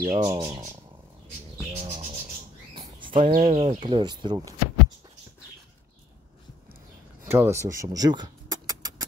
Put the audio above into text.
Jao. Jao. Stani, ne, ne, pljuvaš ti ruke. Kao da se još Živka.